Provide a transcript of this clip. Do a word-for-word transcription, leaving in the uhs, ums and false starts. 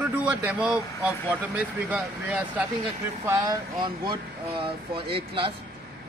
To do a demo of water mist. We got, we are starting a crib fire on wood uh, for A class.